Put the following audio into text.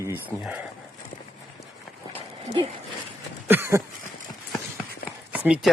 Пісня. Сміття.